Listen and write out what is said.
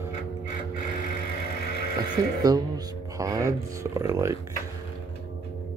I think those pods are like